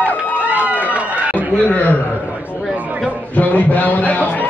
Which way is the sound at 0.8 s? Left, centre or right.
Right.